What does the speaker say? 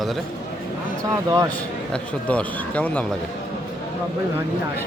বাজারে? 10। 110। কেমন দাম লাগে? 90 ভাঙি 80।